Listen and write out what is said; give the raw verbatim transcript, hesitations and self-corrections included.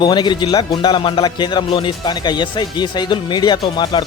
భువనగిరి జిల్లా గుండాల మండల కేంద్రంలోని స్థానిక ఎస్ఐ జి సైదుల్ మీడియాతో మాట్లాడుతూ.